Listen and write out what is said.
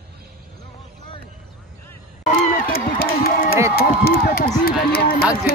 अरे।